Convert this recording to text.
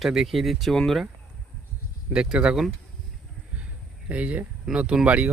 দেখিয়ে দিচ্ছি বন্ধুরা, দেখতে থাকুন। এই যে নতুন বাড়ি।